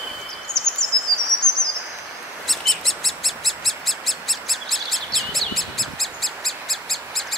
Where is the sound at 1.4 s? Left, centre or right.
Right.